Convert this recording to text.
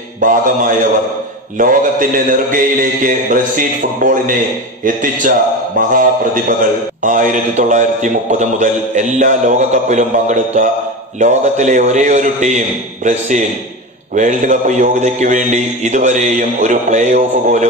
ഭാഗമായവർ. ലോകത്തിന്റെ നെറുകയിലേക്ക് ബ്രസീൽ ഫുട്ബോളിനെ എത്തിച്ച മഹാപ്രതിഭകൾ. 1930 മുതൽ എല്ലാ ലോകകപ്പിലും പങ്കെടുത്ത ലോകത്തിലെ ഒരേയൊരു team Brazil. World cup യോഗ്യതയ്ക്ക് വേണ്ടി ഇതുവരെയും ഒരു പ്ലേ ഓഫ് പോലും.